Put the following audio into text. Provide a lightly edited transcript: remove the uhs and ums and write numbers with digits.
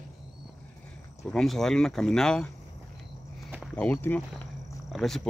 Pues vamos a darle una caminada, la última, a ver si podemos.